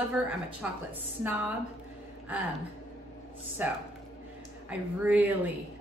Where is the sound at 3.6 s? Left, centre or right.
Centre.